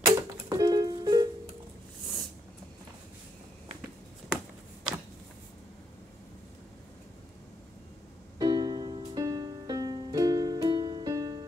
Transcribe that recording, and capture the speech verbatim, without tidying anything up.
(no speech)